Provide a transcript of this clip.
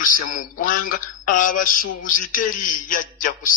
Mu ggwanga abasuubuzi teri yajja.